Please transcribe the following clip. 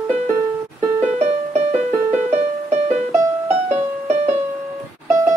(no speech)